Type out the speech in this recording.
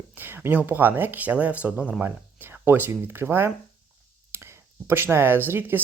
В нього погана якість, але все одно нормально. Ось він відкриває. Починає з рідкісних.